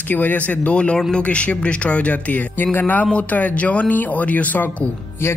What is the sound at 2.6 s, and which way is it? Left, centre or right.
A man's voice, left.